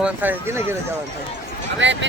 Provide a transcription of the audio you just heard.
જવાનું થાય? કિને ઘરે જવાનું થાય? હવે.